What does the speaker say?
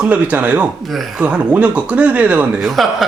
클럽 있잖아요. 네. 그 한 5년 거 끊어야 되겠네요.